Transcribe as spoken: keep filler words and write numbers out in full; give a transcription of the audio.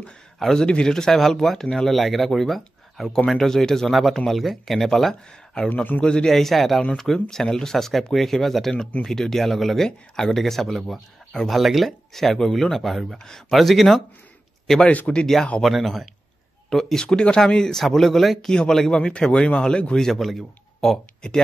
আৰু যদি ভিডিঅ'টো চাই ভাল পোৱা, তেনেহ'লে লাইক এটা কৰিবা আৰু কমেণ্টৰ জৰিয়তে জনাবা তোমালোকে কেনে পালা। আৰু নতুনকৈ যদি আহিছা, এটা অনুৰোধ কৰিম, চেনেলটো ছাবস্ক্ৰাইব কৰি ৰাখিবা, যাতে নতুন ভিডিঅ' দিয়াৰ লগে লগে আগতীয়াকৈ চাবলৈ পোৱা। আৰু ভাল লাগিলে শ্বেয়াৰ কৰিবলৈও নাপাহৰিবা। বাৰু যি কি নহওক, এইবাৰ স্কুটি দিয়া হ'বনে নহয়? তো স্কুটিৰ কথা আমি চাবলৈ গ'লে কি হ'ব লাগিব? আমি ফেব্ৰুৱাৰী মাহলৈ ঘূৰি যাব লাগিব। অঁ, এতিয়া।